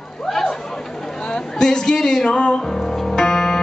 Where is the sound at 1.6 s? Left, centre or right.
Centre.